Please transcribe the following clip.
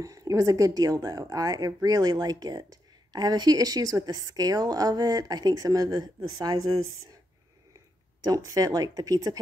It was a good deal though. I really like it. I have a few issues with the scale of it. I think some of the sizes don't fit, like the pizza